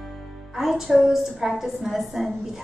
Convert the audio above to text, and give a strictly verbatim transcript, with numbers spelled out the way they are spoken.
I chose to practice medicine because